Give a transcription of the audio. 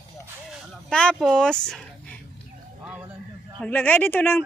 Tapos, maglagay dito ng